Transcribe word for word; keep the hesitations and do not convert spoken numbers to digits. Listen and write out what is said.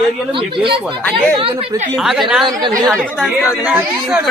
ఏరియాలో మీరు చేసుకోవాలి. అంటే అంతేగాని ప్రతి ఇంటికి ఆగన్నా, తిరగడానికి లేదు. అడుగుతాను. ప్రతి ఇంటికి.